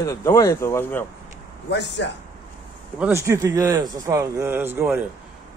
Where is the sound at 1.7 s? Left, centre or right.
Left.